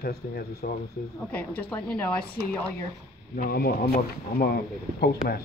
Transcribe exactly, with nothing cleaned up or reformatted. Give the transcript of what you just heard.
Testing as a sovereign citizen. Okay, I'm just letting you know, I see all your, No, I'm a, I'm a, I'm a postmaster.